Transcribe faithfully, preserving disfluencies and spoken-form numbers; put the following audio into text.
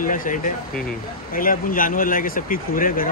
Set है. हम्म, हम्म. पहले अपन जानवर लाके सबकी खूरे.